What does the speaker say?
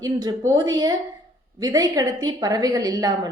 இன்று போதிய விதை கடத்தி பறவைகள் இல்லாமலும்.